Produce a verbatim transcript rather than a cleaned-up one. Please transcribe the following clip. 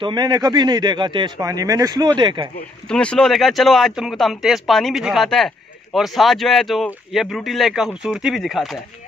तो मैंने कभी नहीं देखा तेज पानी, मैंने स्लो देखा है। तुमने स्लो देखा। चलो आज तुमको तो हम तेज पानी भी दिखाता है और साथ जो है तो ये बरोटी लेक का खूबसूरती भी दिखाता है।